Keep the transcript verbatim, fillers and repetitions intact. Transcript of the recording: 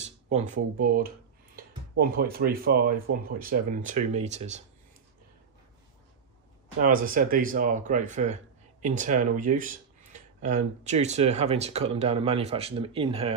One full board, one point three five, one point seven, two meters. Now, as I said, these are great for internal use, and due to having to cut them down and manufacture them in-house,